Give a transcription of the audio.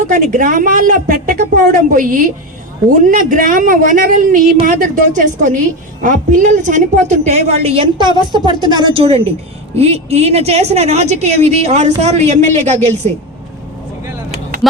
కానీ గ్రామాల్లో పెట్టకపోవడం పోయి ఉన్న గ్రామ వనరుల్ని ఈ మాదిరి దోచేసుకొని ఆ పిల్లలు చనిపోతుంటే వాళ్ళు ఎంత అవస్థ పడుతున్నారో చూడండి. ఈయన చేసిన రాజకీయం ఇది. 6 సార్లు ఎమ్మెల్యేగా గెలిచి.